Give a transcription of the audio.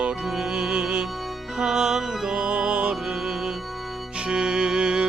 한 걸음 주.